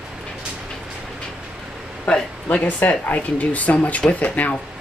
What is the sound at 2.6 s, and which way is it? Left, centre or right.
Speech, left.